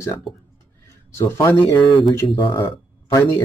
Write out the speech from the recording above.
Example. So find the area region, find the